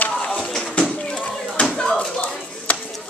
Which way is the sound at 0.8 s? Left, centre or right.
Left.